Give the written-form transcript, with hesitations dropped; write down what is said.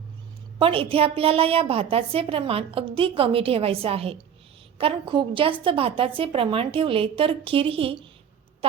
पण इथे आपल्याला या भाताचे प्रमाण अगदी कमी ठेवायचं आहे, कारण खूप जास्त भाताचे प्रमाण ठेवले तर खीर ही.